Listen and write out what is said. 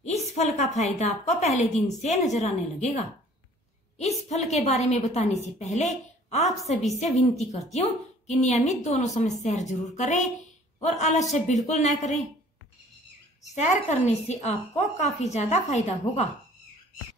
इस फल का फायदा आपको पहले दिन से नजर आने लगेगा। इस फल के बारे में बताने से पहले आप सभी से विनती करती हूँ कि नियमित दोनों समय सैर जरूर करें और आलस्य बिल्कुल ना करें। सैर करने से आपको काफी ज्यादा फायदा होगा।